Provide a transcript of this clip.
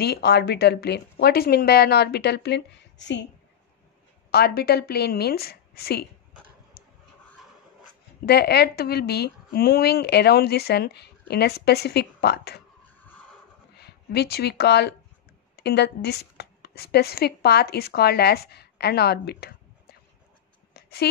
The orbital plane. What is meant by an orbital plane? See, orbital plane means, see, the earth will be moving around the sun in a specific path, which we call this specific path is called as an orbit. See,